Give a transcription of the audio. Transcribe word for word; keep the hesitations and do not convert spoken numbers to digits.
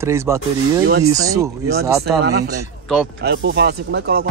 Três baterias, isso, exatamente. Top. Aí o povo fala assim, como é que coloca